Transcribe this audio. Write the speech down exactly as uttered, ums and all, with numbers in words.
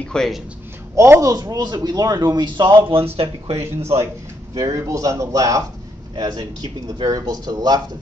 Equations. All those rules that we learned when we solved one-step equations, like variables on the left, as in keeping the variables to the left of